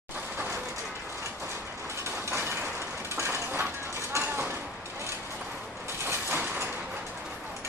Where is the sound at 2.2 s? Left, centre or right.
Right.